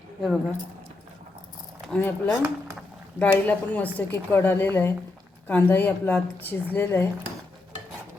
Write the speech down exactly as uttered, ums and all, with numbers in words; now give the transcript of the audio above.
हे बघा, आणि आपला डाळीला पण मस्त की कड आलेला आहे, कांदाही आपला आत शिजलेला आहे.